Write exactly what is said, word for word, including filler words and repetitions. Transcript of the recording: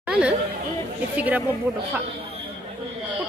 मा होनो एफिग्राब बड'फा।